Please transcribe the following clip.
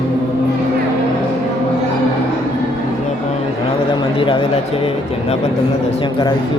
બીજા પણ ઘણા બધા મંદિર આવેલા છે, તેમના પણ તમને દર્શન કરાવીશું.